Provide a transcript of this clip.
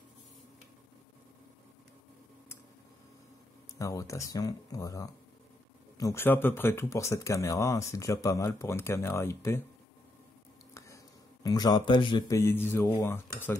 La rotation, voilà. Donc c'est à peu près tout pour cette caméra, hein. C'est déjà pas mal pour une caméra IP. Donc je rappelle, j'ai payé 10 €, hein, c'est pour ça que